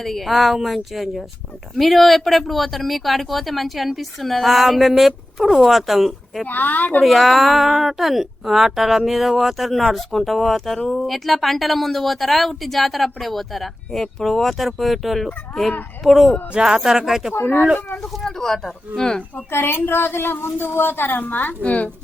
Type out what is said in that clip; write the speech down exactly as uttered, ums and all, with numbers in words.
ఆ, మంచిగా చేసుకుంటారు. మీరు ఎప్పుడెప్పుడు పోతారు? మీకు ఆడికి పోతే మంచిగా అనిపిస్తున్నదా? ఆ, మేము ఎప్పుడు పోతాం, ఎప్పుడు ఆట ఆటల మీద పోతారు, నడుచుకుంటూ పోతారు. ఎట్లా పంటల ముందు పోతారా, ఉట్టి జాతర అప్పుడే పోతారా? ఎప్పుడు పోతారు పోయేటోళ్ళు, ఎప్పుడు జాతరకైతే ఫుల్. ముందుకు ముందు పోతారు. ఒక రెండు రోజుల ముందు పోతారమ్మా.